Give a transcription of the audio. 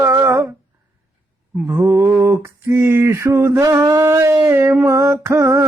ভক্তি সুধায় মাখা।